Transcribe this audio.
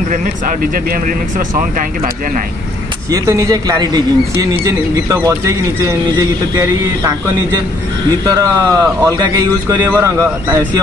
Remix ଆଉ DJ BM ରିମିକ୍ସର ସଙ୍ଗ କାହିଁକି ବାଜେ ନାହିଁ? ସିଏ ତ ନିଜେ କ୍ଲାରିଟି କିଙ୍ଗ। ସିଏ ନିଜେ ଗୀତ ବଜେଇକି, ନିଜେ ନିଜେ ଗୀତ ତିଆରି, ତାଙ୍କ ନିଜେ ଗୀତର ଅଲଗା କେହି ୟୁଜ୍ କରିବେ ବରଂ ସିଏ।